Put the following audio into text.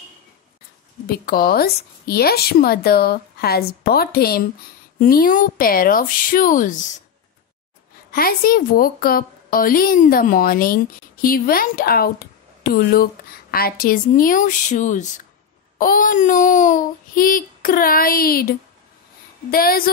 Because Yash mother has bought him new pair of shoes. As he woke up early in the morning, he went out to look at his new shoes. "Oh no," he cried. "There's